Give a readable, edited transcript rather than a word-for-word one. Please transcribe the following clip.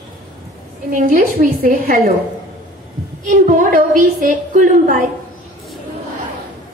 In English we say hello. In Bodo we say Kulumbai.